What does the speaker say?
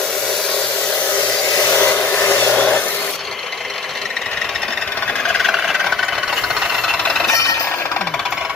(no speech)